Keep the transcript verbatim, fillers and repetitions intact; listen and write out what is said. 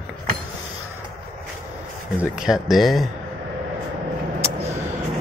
There's a cat there.